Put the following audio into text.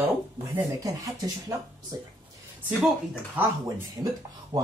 وهنا ما كان حتى شحنه، صفر. C'est bon. إذا ها هو الحمض.